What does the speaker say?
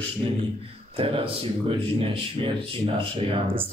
Grzesznymi, teraz i w godzinę śmierci naszej. Amen.